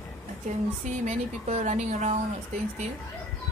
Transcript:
I can see many people running around, not staying still.